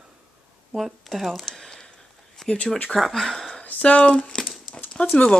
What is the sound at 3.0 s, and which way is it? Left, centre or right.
Speech, centre.